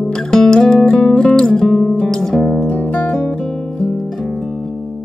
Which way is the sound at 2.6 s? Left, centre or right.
Left.